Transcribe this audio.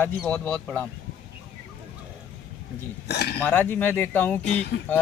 जी बहुत बहुत प्रणाम। जी महाराज जी, मैं देखता हूँ कि